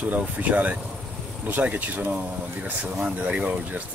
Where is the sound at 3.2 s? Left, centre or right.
Right.